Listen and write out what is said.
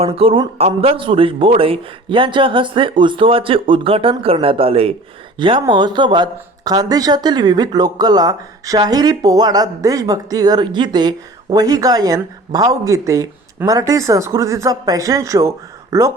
करून आमदार सुरेश भोळे यांच्या हस्ते उत्सवाचे उद्घाटन करण्यात आले. या महोत्सवात खानदेशातील विविध लोककला, शाहिरी, पोवाडा, देशभक्तीपर गीते, वही गायन, भावगीते, मराठी संस्कृतीचा फॅशन शो, लोक.